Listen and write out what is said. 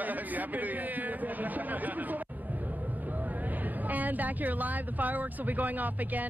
Happy New Year. And back here live, the fireworks will be going off again.